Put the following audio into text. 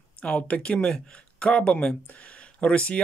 А от такими кабами росіяни.